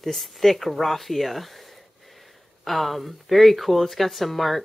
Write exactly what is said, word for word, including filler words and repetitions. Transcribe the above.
This thick raffia. Um, very cool. It's got some marks.